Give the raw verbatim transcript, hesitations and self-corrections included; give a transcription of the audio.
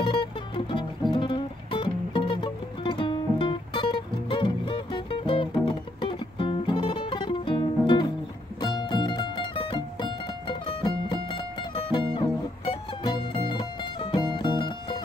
(no speech)